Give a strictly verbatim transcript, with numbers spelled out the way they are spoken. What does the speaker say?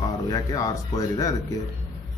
ಆರು. ಯಾಕೆ? R square ಇದೆ ಅದಕ್ಕೆ.